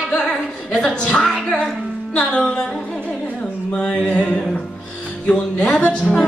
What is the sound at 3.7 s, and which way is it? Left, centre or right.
Speech, centre.